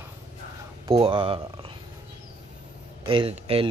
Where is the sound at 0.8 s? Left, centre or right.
Centre.